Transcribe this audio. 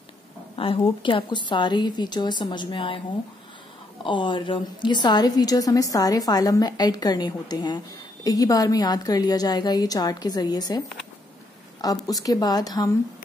I hope कि आपको सारे ये फीचर्स समझ में आए हों और ये सारे फीचर्स हमें सारे फाइलम में ऐड करने होते हैं, एक ही बार में याद कर लिया जाएगा ये चार्ट के जरिए से। अब उसके बाद हम